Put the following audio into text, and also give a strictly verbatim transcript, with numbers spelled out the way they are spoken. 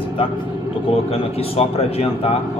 tá? Tô colocando aqui só para adiantar.